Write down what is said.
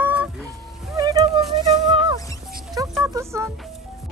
Merhaba, merhaba. Çok tatlısın.